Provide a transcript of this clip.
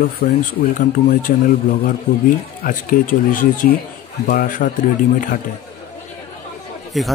Friends, welcome to my channel blogger Prabir. আজকে চলে এসেছি বারাসাত রেডিমেড হাটে। এখানে।